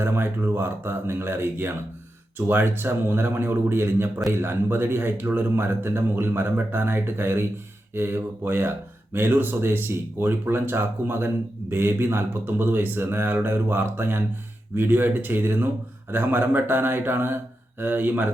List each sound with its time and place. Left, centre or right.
0.0 s a man's voice: right